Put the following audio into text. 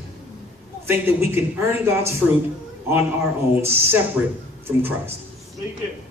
Think that we can earn God's fruit on our own, separate from Christ.